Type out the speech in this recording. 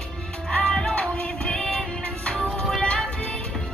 Allons rêver, même sous la pluie.